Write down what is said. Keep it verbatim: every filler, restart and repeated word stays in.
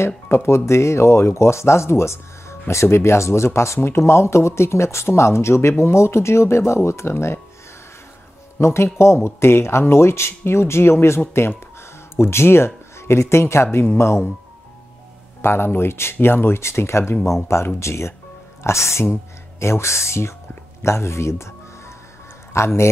Para poder, ó, eu gosto das duas. Mas se eu beber as duas eu passo muito mal, então eu vou ter que me acostumar. Um dia eu bebo uma, outro dia eu bebo a outra, né? Não tem como ter a noite e o dia ao mesmo tempo. O dia, ele tem que abrir mão para a noite e a noite tem que abrir mão para o dia. Assim é o ciclo da vida. A